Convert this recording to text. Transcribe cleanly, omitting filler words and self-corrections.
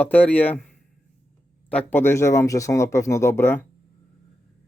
Baterie, tak podejrzewam, że są na pewno dobre.